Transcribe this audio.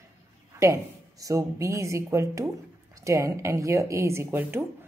10. So B is equal to 10 and here A is equal to